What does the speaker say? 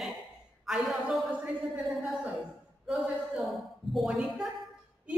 Aí as outras três representações: projeção cônica.